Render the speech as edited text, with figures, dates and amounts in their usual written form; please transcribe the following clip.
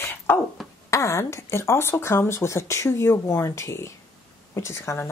Oh, and it also comes with a 2-year warranty, which is kind of